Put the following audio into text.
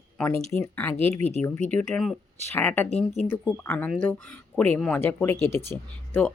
অনেক দিন আগের ভিডিওটার সারাটা দিন কিন্তু খুব আনন্দ করে মজা করে কেটেছে। তো।